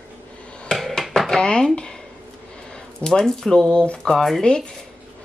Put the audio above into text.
And 1 clove garlic.